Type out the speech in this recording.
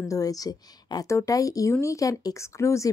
হয়েছে, এতটাই unique and exclusive.